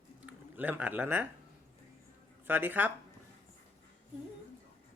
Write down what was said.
เริ่มอัดแล้วนะ สวัสดีครับ